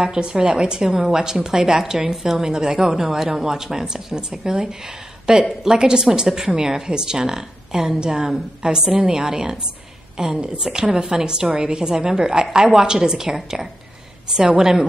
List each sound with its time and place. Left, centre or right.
0.0 s a woman's voice: right